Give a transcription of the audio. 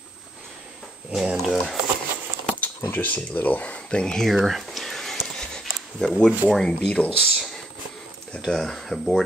And interesting little thing here. We've got wood-boring beetles that have bored